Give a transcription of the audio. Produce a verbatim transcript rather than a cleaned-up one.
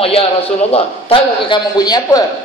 Ya Rasulullah. Tahu ke kamu bunyi apa?